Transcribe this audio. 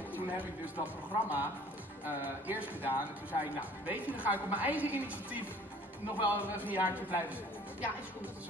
Toen heb ik dus dat programma eerst gedaan. En toen zei ik, nou, weet je, dan ga ik op mijn eigen initiatief nog wel even een jaartje blijven zitten. Ja, is goed.